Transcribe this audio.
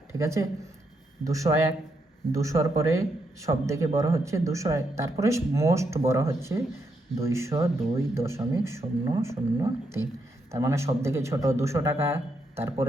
ঠিক আছে? 201, 200-র পরে সব থেকে বড় হচ্ছে 201, তারপরে মোস্ট বড় হচ্ছে 202.003। তার মানে সব থেকে ছোট 200 টাকা, তারপরে।